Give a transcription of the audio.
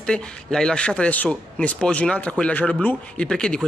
L'hai lasciata, adesso ne sposi un'altra, quella giallo-blu. Il perché di